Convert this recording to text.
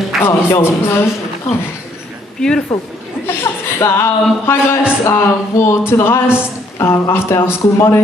Oh, yo. Oh. Beautiful. But, hi guys, well, to the highest, after our school motto.